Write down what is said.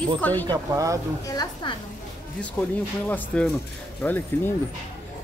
Botão encapado. Elastano. Viscolinho com elastano. Olha que lindo.